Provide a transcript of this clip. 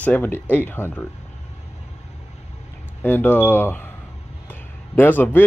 7800. And there's a video.